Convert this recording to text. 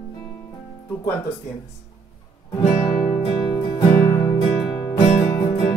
¿Tú cuántos tienes?